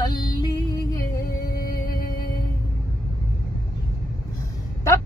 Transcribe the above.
ಮಲ್ಲಿಗೆ.